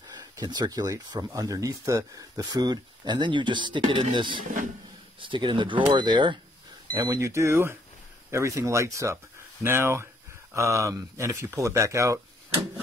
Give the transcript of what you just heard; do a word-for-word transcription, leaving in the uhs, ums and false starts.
can circulate from underneath the, the food. And then you just stick it in this, stick it in the drawer there. And when you do, everything lights up. Now, um, and if you pull it back out,